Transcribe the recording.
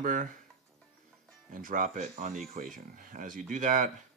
And drop it on the equation. As you do that,